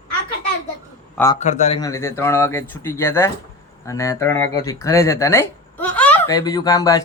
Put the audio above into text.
આખર તારીખના લીધે 3 વાગે છૂટી ગયા હતા અને 3 વાગ્યાથી ઘરે જ હતા, નહીં? કઈ બીજું કામ બાજ?